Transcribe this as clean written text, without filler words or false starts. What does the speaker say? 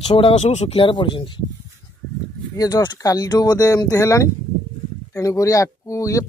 ଗଛ ଗୁଡ଼ାକ ସବୁ ଶୁଖିଲାରେ ପଡ଼ିଛନ୍ତି। ଇଏ ଜଷ୍ଟ କାଲିଠୁ ବୋଧେ ଏମିତି ହେଲାଣି, ତେଣୁକରି ଆକୁ ଇଏ।